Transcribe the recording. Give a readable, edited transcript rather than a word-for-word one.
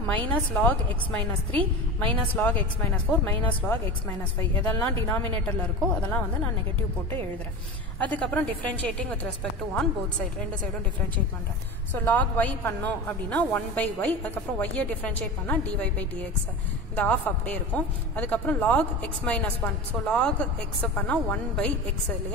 Minus log x minus 3, minus log x minus 4, minus log x minus 5. எதெல்லாம் டினாமினேட்டரில் இருக்கோ அதெல்லாம் வந்து நான் நெகட்டிவ் போட்டு எழுதுறேன். அதுக்கப்புறம் differentiating with respect to on both side, ரெண்டு சைடும் டிஃப்ரென்ஷியேட் பண்ணுறேன். So lock Y பண்ணோம் அப்படின்னா 1 பை ஒய். அதுக்கப்புறம் ஒய்யை டிஃப்ரென்ஷியேட் பண்ணால் dy by dx, இந்த ஆஃப் அப்படியே இருக்கும். அதுக்கப்புறம் log x minus 1, so log x பண்ணால் 1 பை எக்ஸ் இல்லையா?